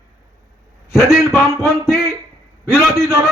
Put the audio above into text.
সেদিন বামপন্থী বিরোধী দল।